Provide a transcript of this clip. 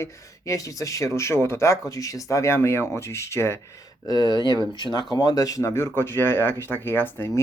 Jeśli coś się ruszyło, to tak, oczywiście stawiamy ją oczywiście, nie wiem, czy na komodę, czy na biurko, czy jakieś takie jasne.